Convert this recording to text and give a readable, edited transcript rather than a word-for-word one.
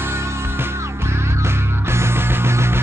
(no speech)